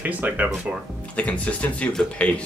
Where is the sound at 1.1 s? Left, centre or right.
Centre.